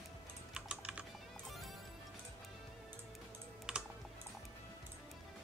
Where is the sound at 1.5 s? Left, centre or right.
Centre.